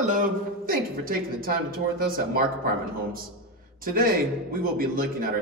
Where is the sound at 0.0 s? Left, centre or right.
Right.